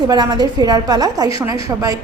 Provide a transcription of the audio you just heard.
এবার আমাদের ফেরার পালা, তাই সোনার সবাই।